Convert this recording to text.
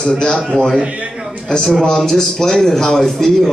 At that point, I said, well, I'm just playing it how I feel.